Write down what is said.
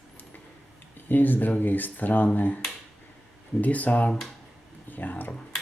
I z drugiej strony disarm i arm.